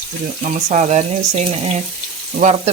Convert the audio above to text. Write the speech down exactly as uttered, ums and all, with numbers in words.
ഒരു നമ്മൾ സാധാരണ യൂസ് ചെയ്യുന്ന വറുത്ത്.